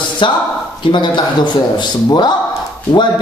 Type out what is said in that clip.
6 كما كتلاحظوا في السبوره، و.